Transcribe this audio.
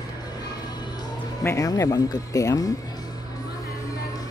Mấy áo này bận cực kỳ ấm.